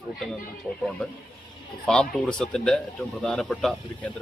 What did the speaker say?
Fruit എന്നൊരു തോട്ടമുണ്ട്. Farm ടൂറിസത്തിന്റെ ഏറ്റവും പ്രധാനപ്പെട്ട ഒരു കേന്ദ്രം.